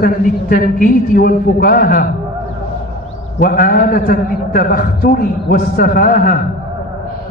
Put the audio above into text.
للتنكيت والفكاهة، وآلة للتبختر والسفاهة.